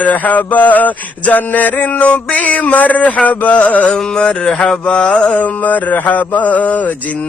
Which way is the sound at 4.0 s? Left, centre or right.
Centre.